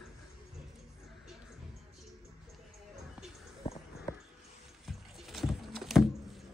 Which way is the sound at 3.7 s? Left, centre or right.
Centre.